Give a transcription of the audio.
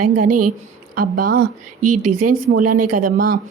అనగానే, అబ్బా ఈ డిజైన్స్ మూలానే కదమ్మా.